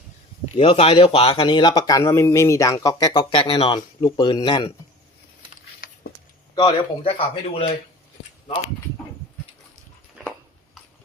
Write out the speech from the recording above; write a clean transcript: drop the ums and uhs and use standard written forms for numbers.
เลี้ยวซ้ายเลี้ยวขวาคันนี้รับประกันว่าไม่มีดังก๊อกแก๊กก๊อกแก๊กแน่นอน ลูกปืนแน่น ก็เดี๋ยวผมจะขับให้ดูเลย เนาะ